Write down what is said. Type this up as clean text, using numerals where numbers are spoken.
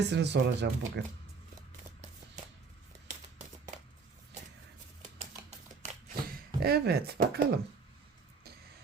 Soracağım bugün. Evet, bakalım.